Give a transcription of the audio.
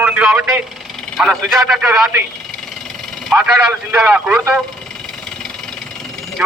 ఉంది కాబట్టి మన సుజాతక్క గారిని మాట్లాడాల్సిందిగా కోరుతూ.